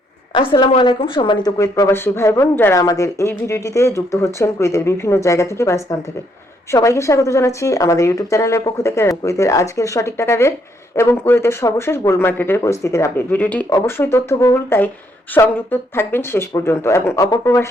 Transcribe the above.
আসসালামু আলাইকুম সম্মানিত কুয়েত প্রবাসী ভাই বোন, যারা আমাদের এই ভিডিওটিতে যুক্ত হচ্ছেন কুয়েতের বিভিন্ন জায়গা থেকে বা স্থান থেকে, সবাইকে স্বাগত জানাচ্ছি আমাদের ইউটিউব চ্যানেলের পক্ষ থেকে। কুয়েতের আজকের সঠিক টাকা রেট এবং কুয়েতের সর্বশেষ গোল্ড মার্কেটের পরিস্থিতির আপডেট। ভিডিওটি অবশ্যই তথ্যবহুল, তাই সংযুক্ত থাকবেন শেষ পর্যন্ত এবং অপর প্রবাসী।